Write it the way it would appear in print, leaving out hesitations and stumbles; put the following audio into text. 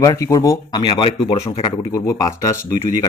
এবার কি করব, আমি আবার একটু বড় সংখ্যা কাটাকুটি করবো, 5টা 2 2 দিয়ে।